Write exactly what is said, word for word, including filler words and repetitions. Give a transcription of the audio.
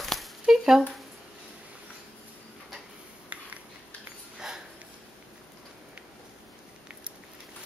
Here you go.